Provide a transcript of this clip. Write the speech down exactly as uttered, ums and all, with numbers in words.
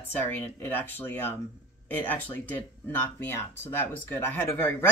Serine. It, it actually, um, it actually did knock me out. So that was good. I had a very